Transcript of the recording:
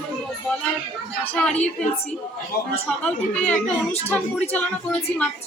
বলার ভাষা হারিয়ে ফেলছি। সকাল থেকে একটা অনুষ্ঠান পরিচালনা করেছি মাত্র।